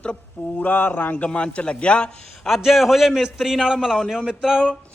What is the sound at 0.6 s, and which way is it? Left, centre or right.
Speech, left.